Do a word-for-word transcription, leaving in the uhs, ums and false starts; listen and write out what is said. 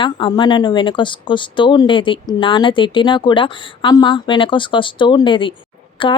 అమ్మ నన్ను వెనకొస్తూ ఉండేది. నాన్న తిట్టినా కూడా అమ్మ వెనకొస్తూ ఉండేది.